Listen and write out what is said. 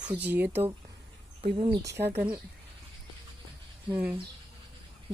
फुजियोथ' बयबो मिथिखागोन।